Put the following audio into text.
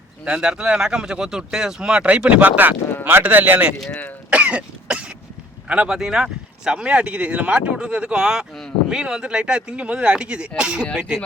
அந்த இடத்துல நாக்காம்பச்சை கொத்து விட்டு சும்மா ட்ரை பண்ணி பார்த்தேன், மாட்டுதா இல்லையான்னு. ஆனால் பார்த்தீங்கன்னா செம்மையாக அடிக்குது. இதில் மாட்டி விட்டுருக்கிறதுக்கும் மீன் வந்து லைட்டாக திங்கும் போது அடிக்குது போயிட்டு.